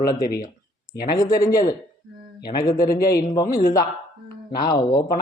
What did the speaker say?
தெரியும். எனக்கு தெரிஞ்சது, எனக்கு தெரிஞ்ச இன்பம் இதுதான். நான் ஓப்பனாக.